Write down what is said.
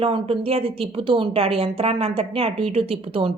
ఉంటుంది. అది తిప్పుతూ ఉంటాడు. యంత్రాన్ని అంతటిని అటు ఇటు తిప్పుతూ ఉంటాడు.